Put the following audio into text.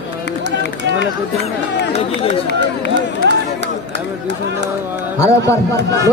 আরো একবার।